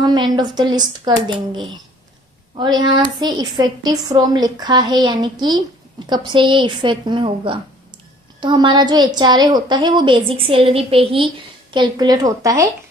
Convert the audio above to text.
हम end of the list कर देंगे। और यहाँ से इफेक्टिव फ्रॉम लिखा है, यानी कि कब से ये इफेक्ट में होगा। तो हमारा जो HRA होता है वो बेसिक सैलरी पे ही कैलकुलेट होता है।